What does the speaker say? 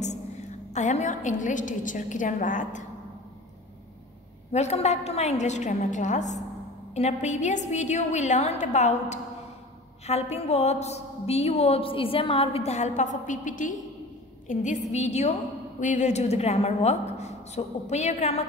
I am your English teacher Kiran Vaid. Welcome back to my English grammar class. In a previous video, we learned about helping verbs, be verbs, is, am, are with the help of a PPT. In this video, we will do the grammar work. So open your grammar.